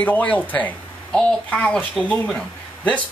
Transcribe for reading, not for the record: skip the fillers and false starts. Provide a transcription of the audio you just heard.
Oil tank, all polished aluminum. This